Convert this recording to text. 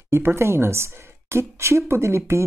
e proteínas. Que tipo de lipídio